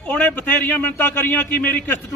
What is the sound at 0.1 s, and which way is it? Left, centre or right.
A man's voice, left.